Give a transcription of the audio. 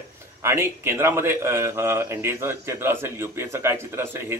आणि केंद्रामध्ये एनडीएचं चित्र असेल, युपीएचं काय चित्र असेल हे.